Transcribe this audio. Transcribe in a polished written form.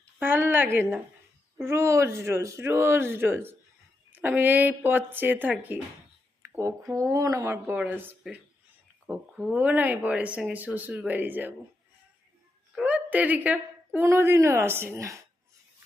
ভাল লাগে না, রোজ রোজ রোজ রোজ আমি এই পথ চেয়ে থাকি, কখন আমার বর আসবে, কখন আমি বরের সঙ্গে শ্বশুর বাড়ি যাব। তেরিকা কোনোদিনও আসে না।